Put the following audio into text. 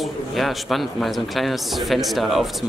Ja, spannend, mal so ein kleines Fenster aufzumachen.